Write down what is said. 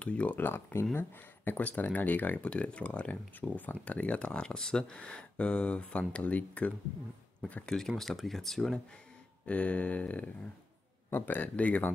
Io l'admin e questa è la mia lega che potete trovare su Fantalega Taras, Fantaleague, come cacchio si chiama questa applicazione? Vabbè, Leghe.